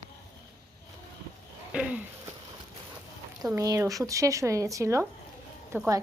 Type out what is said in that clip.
তো মেয়ের ওষুধ শেষ হয়ে গেছিলো, তো কয়েক।